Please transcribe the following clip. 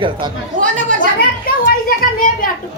ওই জায়গা নেবে।